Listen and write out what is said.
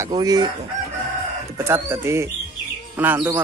Aku iki dipecat dadi menantu.